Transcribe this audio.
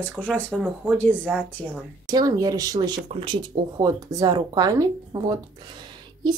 Расскажу о своем уходе за телом. Телом я решила еще включить уход за руками. Вот. И